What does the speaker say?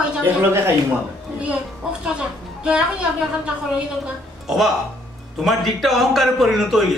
এক লগে খাইমু আমরা। ও চাচা, দয়া করি আপনি এখানটা করে দেউক্কা। ওবা, তোমার জিদটা অহংকারে পরিণত অই।